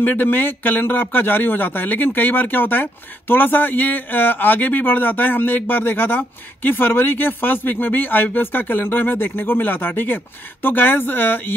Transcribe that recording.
Mid में calendar आपका जारी हो जाता है। लेकिन कई बार क्या होता है, थोड़ा सा ये आगे भी बढ़ जाता है। हमने एक बार देखा था कि फरवरी के फर्स्ट वीक में भी आईबीपीएस का कैलेंडर हमें देखने को मिला था, ठीक है। तो गाइज